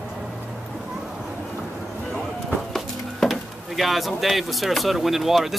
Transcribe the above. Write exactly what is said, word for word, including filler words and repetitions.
Hey guys, I'm Dave with Sarasota Wind and Water. This